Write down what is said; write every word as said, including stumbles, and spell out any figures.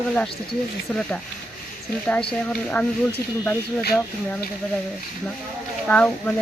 আসছে, ঠিক আছে, ছেলেটা ছেলেটা এসে এখন আমি বলছি তুমি বাড়ি চলে যাও, তুমি আমাদের বাড়ি আসবে না, তাও মানে।